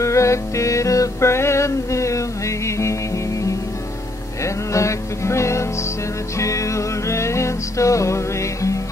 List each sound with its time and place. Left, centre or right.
0.0 s music: left
4.4 s music: left